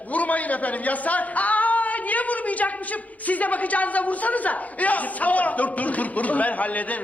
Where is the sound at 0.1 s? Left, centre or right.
Left.